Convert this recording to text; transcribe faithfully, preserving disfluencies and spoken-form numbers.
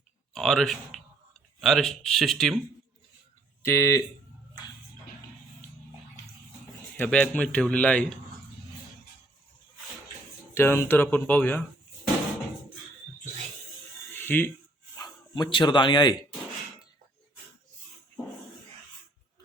Arrest arrest system ते ह्या बॅगमध्ये ठेवलेलं आहे. त्यानंतर आपण पाहूया, ही मच्छरदाणी आहे.